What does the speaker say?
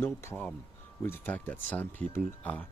No problem with the fact that some people are.